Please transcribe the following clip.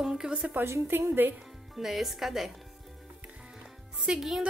Como que você pode entender, né, esse caderno. Seguindo